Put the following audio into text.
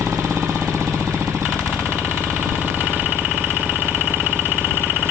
(no speech)